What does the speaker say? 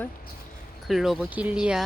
글로버 길리아.